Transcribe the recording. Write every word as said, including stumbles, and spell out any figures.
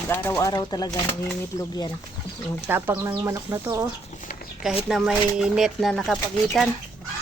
Araw-araw talaga nangingitlog yan. Ang tapang ng manok na to, oh. Kahit na may net na nakapagitan.